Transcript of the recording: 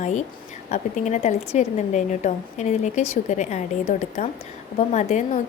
അപ്പോൾ ഇതിങ്ങനെ തിളച്ച് വരുന്നുണ്ടായിരുന്നു കേട്ടോ. ഇനി ഇതിലേക്ക് ഷുഗർ ആഡ് ചെയ്ത് കൊടുക്കാം. അപ്പോൾ മധുരം നോക്കി.